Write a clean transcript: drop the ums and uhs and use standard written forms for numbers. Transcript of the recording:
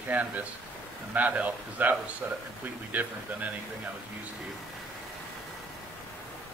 Canvas, and that helped because that was set up completely different than anything I was used to.